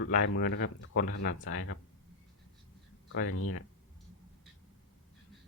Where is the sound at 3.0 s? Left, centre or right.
Left.